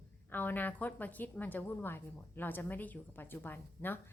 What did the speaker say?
เอาอนาคตมาคิดมันจะวุ่นวายไปหมด เราจะไม่ได้อยู่กับปัจจุบันเนาะ